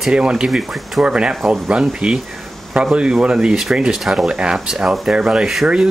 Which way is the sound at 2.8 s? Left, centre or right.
Centre.